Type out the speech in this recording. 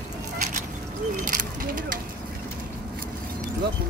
Gelir o.